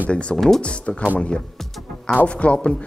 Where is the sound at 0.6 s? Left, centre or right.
Left.